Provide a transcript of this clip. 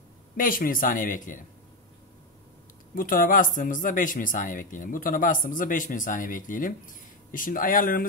5 milisaniye bekleyelim. Butona bastığımızda 5 milisaniye bekleyelim. Butona bastığımızda 5 milisaniye bekleyelim. Şimdi ayarlarımız.